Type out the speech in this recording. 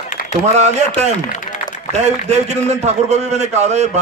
तुम्हारा आ लिया टाइम। देवकीनंदन ठाकुर को भी मैंने कहा था ये।